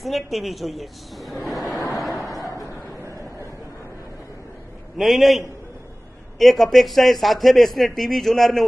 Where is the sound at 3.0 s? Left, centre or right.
Right.